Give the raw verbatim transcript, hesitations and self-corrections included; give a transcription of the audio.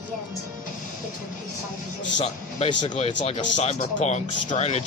The end, it would be five years. So, basically, it's like a cyberpunk strategy.